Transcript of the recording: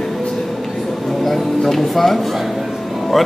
You don't like 55?